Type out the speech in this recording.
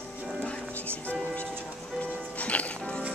She says.